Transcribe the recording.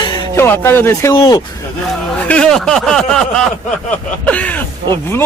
형 아까 전에 새우. 문어.